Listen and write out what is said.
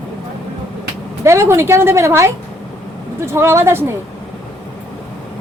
দেবে কোনি, কেন দেবে না ভাই? দুটো ঝগড়া বাঁধাস নেই।